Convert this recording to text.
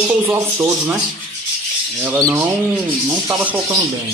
Os ovos todos, né? Ela não estava soltando bem.